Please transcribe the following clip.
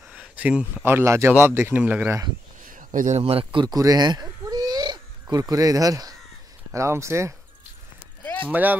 Scene और लाजवाब देखने में लग रहा है। इधर हमारा कुरकुरे हैं, कुरकुरे इधर आराम से मजा।